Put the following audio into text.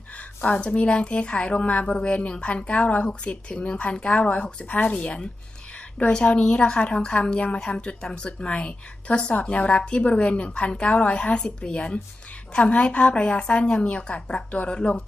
ก่อนจะมีแรงเทขายลงมาบริเวณ 1,960 ถึง 1,965 เหรียญ โดยเช้านี้ราคาทองคำยังมาทำจุดต่ำสุดใหม่ ทดสอบแนวรับที่บริเวณ 1,950 เหรียญ ทำให้ภาพระยะสั้นยังมีโอกาสปรับตัวลดลง